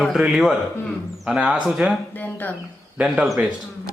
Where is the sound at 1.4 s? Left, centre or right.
Centre.